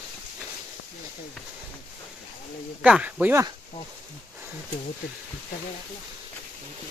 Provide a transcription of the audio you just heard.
कहाँ भुइँमा?